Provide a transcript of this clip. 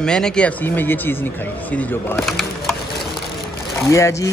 मैंने KFC में ये चीज़ नहीं खाई, सीधी जो बात है। ये है जी।